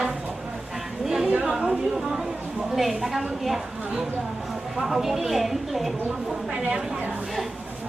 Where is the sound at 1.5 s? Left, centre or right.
Right.